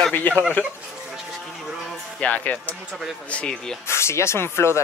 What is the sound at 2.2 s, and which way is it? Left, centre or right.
Speech, left.